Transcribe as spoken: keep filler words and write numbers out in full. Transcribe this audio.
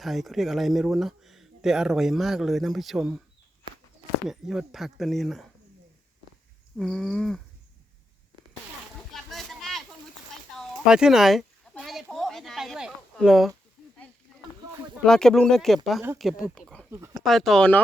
ไทยเขาเรียกอะไรไม่รู้เนาะแต่อร่อยมากเลยท่านผู้ชม เนี่ยยอดผักตัวนี้นะ อืม ไปที่ไหน เหรอ ปลาเก็บลุงได้เก็บปะเก็บปุ๊บ ไปต่อเนาะ